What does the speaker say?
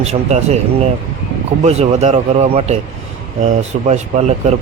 ક્ષમતા છે એમને ખૂબ જ વધારો કરવા માટે સુભાષ પાલેકર.